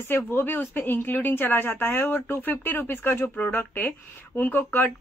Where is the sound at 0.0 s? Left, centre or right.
Left.